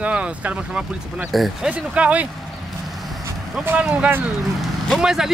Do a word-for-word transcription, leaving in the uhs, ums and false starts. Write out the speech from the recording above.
Não, os caras vão chamar a polícia pra nós. É. Entre no carro aí. Vamos lá num lugar. Vamos mais ali.